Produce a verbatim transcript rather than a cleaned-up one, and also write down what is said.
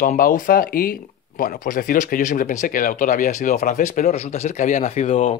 Bauzá y, bueno, pues deciros que yo siempre pensé que el autor había sido francés, pero resulta ser que había nacido